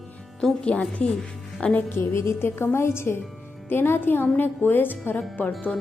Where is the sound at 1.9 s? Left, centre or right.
Left.